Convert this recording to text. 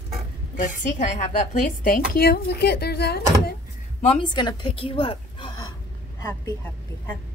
Let's see, can I have that, please? Thank you. Look at, there's Addison. Mommy's gonna pick you up. Happy, happy, happy.